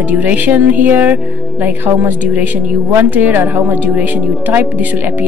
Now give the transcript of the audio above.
Duration here, like how much duration you wanted or how much duration you type, this will appear.